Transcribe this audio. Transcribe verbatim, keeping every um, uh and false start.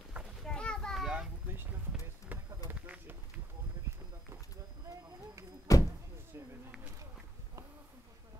Yani burada işte resim ne kadar sürer? on beş yirmi dakika sürer. Sevmediğin yer. Alınmasın fotoğraf.